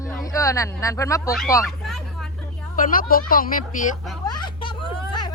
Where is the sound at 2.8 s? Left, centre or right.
Left.